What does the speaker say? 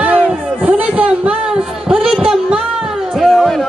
Unita más, otrita más.